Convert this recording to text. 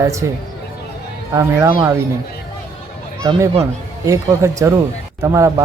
છે. આ મેળામાં આવીને તમે પણ એક વખત જરૂર તમારા.